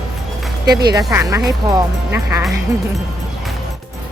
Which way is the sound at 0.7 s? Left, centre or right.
Centre.